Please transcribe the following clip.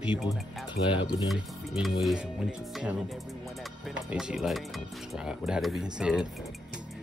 People collab with them. Anyways, YouTube channel. Make sure you like, comment, subscribe. With that being said,